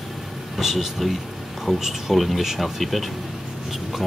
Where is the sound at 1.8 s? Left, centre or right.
Centre.